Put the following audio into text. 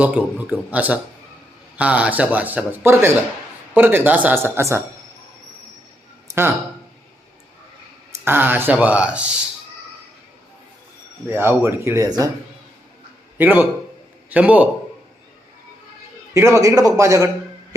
डोक्यावर, डोक्यावर असा. हां, शाबास शाबास. परत एकदा, परत एकदा, असा असा असा. हां हां, शाबास. लय अवघड खेळ याचा. इकडे बघ शंभो, इकडे बघ, इकडे बघ माझ्याकडं.